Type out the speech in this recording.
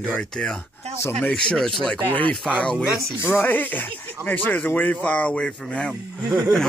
Right there. So make sure it's like way far away. Right? Make sure it's way far away from him.